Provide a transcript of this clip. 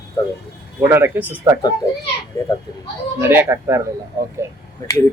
ತಗೊಂಡು. ಓಡಾಡಕ್ಕೆ ಸುಸ್ತಾಗ್ತಾ ಇತ್ತು. ನಡೆಯೋಕ್ಕಾಗ್ತಿರ್ಲಿಲ್ಲ. ನಡೆಯಕ್ ಆಗ್ತಾ ಇರಲಿಲ್ಲ. ಓಕೆ. ಮೆಟ್ಲು.